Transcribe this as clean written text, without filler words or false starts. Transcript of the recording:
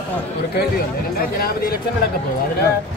ஒரு கேள்வி வந்து என்னன்னா, ஜனாதிபதி எலெக்ஷன் நடக்க போகுது. அதுல